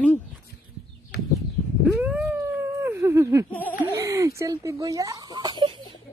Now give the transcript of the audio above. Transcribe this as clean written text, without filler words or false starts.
Selfie boy.